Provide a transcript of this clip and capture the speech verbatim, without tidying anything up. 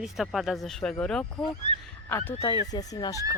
Listopada zeszłego roku, a tutaj jest Jasina szkoła.